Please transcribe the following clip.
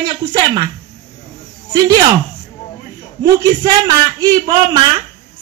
Kusema, si ndio? Mukisema hii boma.